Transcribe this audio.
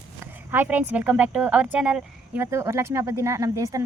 Hi friends, welcome back to our channel. ಇವತ್ತು ವರಲಕ್ಷ್ಮಿ ಹಬ್ಬದ ದಿನ ನಮ್ಮ ದೇವಸ್ಥಾನ.